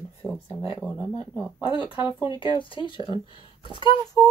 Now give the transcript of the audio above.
Film some later on. I might not. I've got California Girls t-shirt on. Because California.